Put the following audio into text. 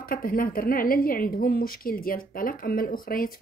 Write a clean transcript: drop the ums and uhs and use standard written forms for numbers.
فقط هنا هضرنا على اللي عندهم مشكل ديال الطلاق، اما الاخريات.